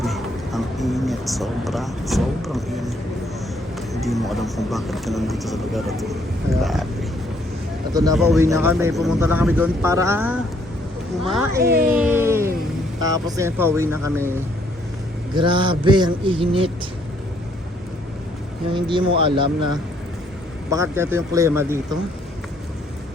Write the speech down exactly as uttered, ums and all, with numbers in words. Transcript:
Ang init, sobra, sobrang init. Hindi mo alam kung bakit ka nandito sa lugar na to. Grabe. Ito na, pauwi na kami. Pumunta na kami doon para kumain. Tapos ngayon pauwi na kami. Grabe, ang init. Yung hindi mo alam na bakit ganito yung klima dito.